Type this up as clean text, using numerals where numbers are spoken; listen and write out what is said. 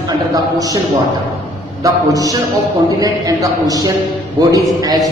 Under the ocean water. The position of continent and the ocean bodies as